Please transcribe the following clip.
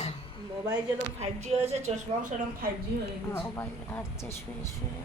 Mobile যেরকম 5G হয়েছে, চশমাও সেরকম 5G হয়ে গেছে। মোবাইল ঘাঁটছে শুয়ে শুয়ে।